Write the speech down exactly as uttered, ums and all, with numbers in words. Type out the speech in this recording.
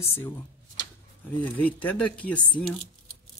Ó. Tá vendo? Veio até daqui assim, ó.